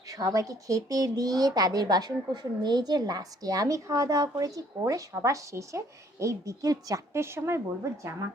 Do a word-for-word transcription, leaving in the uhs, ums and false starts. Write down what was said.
সবাইকে খেতে দিয়ে তাদের বাসন কোসন মেজে লাস্টে আমি খাওয়া দাওয়া করেছি, করে সবার শেষে এই বিকেল চারটের সময় বলবো জামা।